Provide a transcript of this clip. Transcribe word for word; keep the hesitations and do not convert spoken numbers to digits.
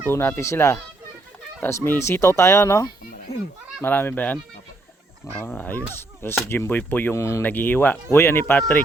Natin sila. Tapos may sitaw tayo, no? Marami ba yan? Oh, ayos. So, si Jimboy po yung naghihiwa. Kuya ni Patrick.